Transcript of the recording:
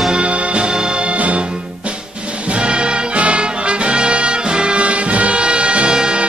(no speech)